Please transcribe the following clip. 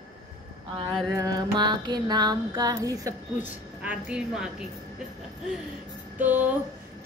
और माँ के नाम का ही सब कुछ, आरती माँ की। तो।